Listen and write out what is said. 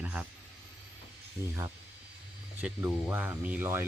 นะครับ นี่ครับ เช็คดูว่ามีรอย